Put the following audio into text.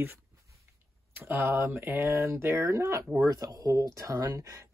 And they're not worth a whole ton.